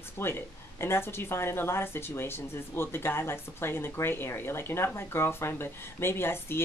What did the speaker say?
Exploited. And that's what you find in a lot of situations is, well, the guy likes to play in the gray area. Like, you're not my girlfriend, but maybe I see